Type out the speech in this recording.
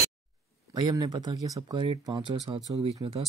भाई हमने पता किया सबका रेट 500 और 700 के बीच में था।